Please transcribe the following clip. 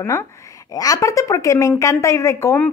¿no? Aparte porque me encanta ir de compras.